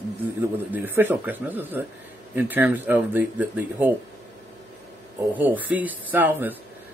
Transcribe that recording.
The official Christmas is in terms of the whole feast itself is.